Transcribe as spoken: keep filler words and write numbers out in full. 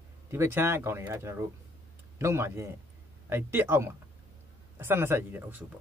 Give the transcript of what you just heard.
ဒီဘက်ခြမ်းအကောင်တွေကကျွန်တော်တို့နှုတ်မှာချင်းအဲတစ်အောက်မှာအဆက်နှစ်ဆက်ရေးတဲ့အုပ်စုပေါ့။